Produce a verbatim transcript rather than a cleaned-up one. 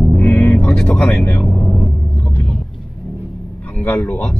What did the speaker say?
음, 방지턱 하나 있네요. 커피 먹. 방갈로와.